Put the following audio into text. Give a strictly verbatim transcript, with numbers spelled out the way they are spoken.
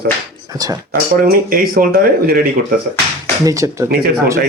আচ্ছা। তারপরে উনি এই সোলটারে ওই যে রেডি করতেছে। নিচেরটা। নিচের সোলটা।